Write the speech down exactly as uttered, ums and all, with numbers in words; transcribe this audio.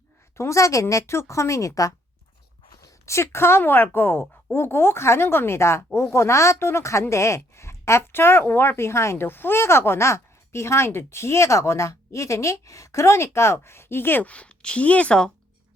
동사겠네. to come이니까. To come or go. 오고 가는 겁니다. 오거나 또는 간대. After or behind. 후에 가거나 behind 뒤에 가거나. 이해되니? 그러니까 이게 뒤에서.